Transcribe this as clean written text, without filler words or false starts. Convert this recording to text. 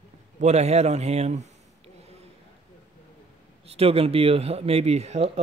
What I had on hand. Still going to be maybe.